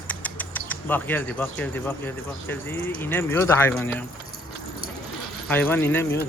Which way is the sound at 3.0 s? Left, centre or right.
Centre.